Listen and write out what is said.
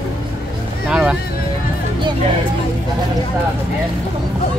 Naro ba?